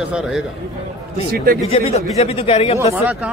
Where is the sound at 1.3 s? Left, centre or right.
Right.